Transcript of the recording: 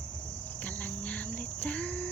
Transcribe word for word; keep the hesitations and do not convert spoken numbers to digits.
กำลังงามเลยจ้า